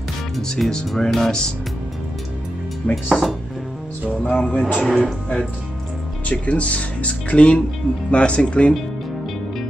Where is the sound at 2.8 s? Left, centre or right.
Left.